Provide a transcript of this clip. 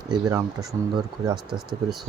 এবার আমটা সুন্দর করে আস্তে আস্তে করে।